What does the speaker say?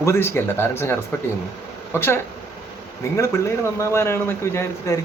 ഉപദേശിക്കല്ല, പാരൻസിനെ ഞാൻ റെസ്പെക്ട് ചെയ്യുന്നു. പക്ഷേ നിങ്ങൾ പിള്ളേർ നന്നാവാനാണെന്നൊക്കെ വിചാരിച്ചിട്ടായിരിക്കും.